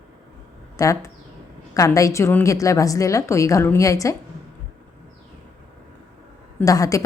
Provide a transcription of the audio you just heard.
त्यात कांदाही चिरून घेतला आहे भाजलेला, तोही घालून घ्यायचा आहे. 10 ते